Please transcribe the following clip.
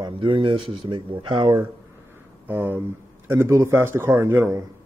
I'm doing this is to make more power, and to build a faster car in general.